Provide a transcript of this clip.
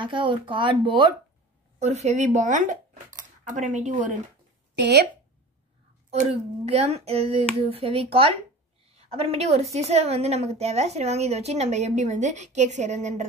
ஒரு கார்ட்போர்ட், ஒரு ஃபெவிபாண்ட், அப்புறமேட்டி ஒரு டேப், ஒரு கம், இது ஃபெவிகால், அப்புறமேட்டி ஒரு சிசர் வந்து நமக்கு தேவை. சரி வாங்க, இதை வச்சு நம்ம எப்படி வந்து கேக் செய்கிறதுன்றது.